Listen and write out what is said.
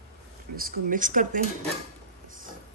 इसको मिक्स करते हैं।